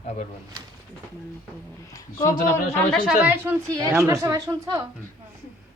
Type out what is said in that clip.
আবার বলেন। শুনছেন আপনারা সবাই? শুনছেন? আমরা সবাই শুনছি, তোমরা সবাই শুনছো?